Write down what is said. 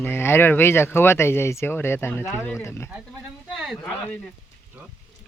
ને હારે વૈજા ખવાતાઈ જાય છે હો, રહેતા નથી. જોવો તમે.